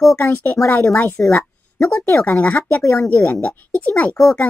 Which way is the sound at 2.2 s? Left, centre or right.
Left.